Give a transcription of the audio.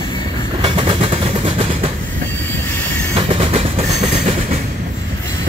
(no speech)